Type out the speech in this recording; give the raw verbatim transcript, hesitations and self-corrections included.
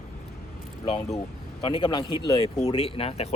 ลองดู ตอนนี้กำลังฮิตเลยภูรินะแต่คน